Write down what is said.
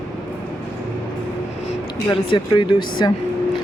Зараз я пройдуся.